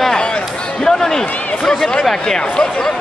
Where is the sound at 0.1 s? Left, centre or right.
Left.